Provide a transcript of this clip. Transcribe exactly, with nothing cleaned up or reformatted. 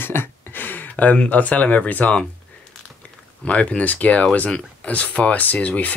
um, I tell him every time. I'm hoping this girl isn't as feisty as we think.